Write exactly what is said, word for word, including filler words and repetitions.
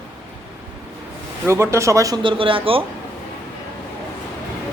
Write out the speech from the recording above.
রোবটটা সবাই সুন্দর করে আঁকো।